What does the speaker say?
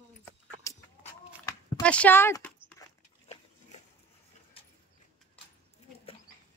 Prasad.